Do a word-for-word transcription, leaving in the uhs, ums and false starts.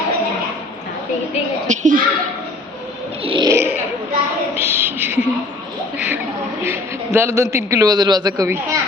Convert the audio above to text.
झालं दोन तीन किलो वजन माझं कमी.